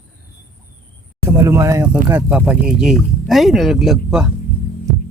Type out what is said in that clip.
Malumana yung kagat, Papa JJ. Ay, nalaglag pa.